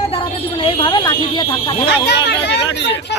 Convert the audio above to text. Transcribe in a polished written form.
দাঁড়াতে দিব না, এইভাবে লাঠি দিয়ে ধাক্কা।